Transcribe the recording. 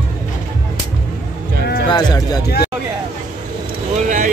बस हट जा।